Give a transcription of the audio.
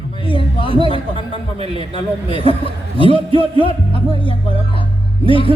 อีหยังก่อนอำเภออีหยังก่อน มันมาเป็นเลดนรมเลย หยุดหยุดหยุด อำเภออีหยังก่อนแล้วค่ะ นี่คือ